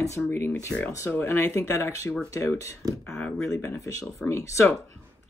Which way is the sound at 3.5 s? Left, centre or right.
Left.